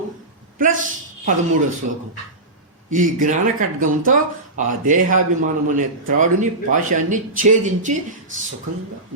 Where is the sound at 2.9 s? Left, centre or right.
Right.